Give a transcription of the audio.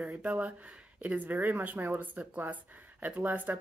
Berrybella. It is very much my oldest lip gloss. At the last